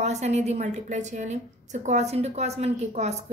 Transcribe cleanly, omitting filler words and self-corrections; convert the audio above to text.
అనేది మల్టిప్లై చేయాలి. So cos into cos మనకి కాస్.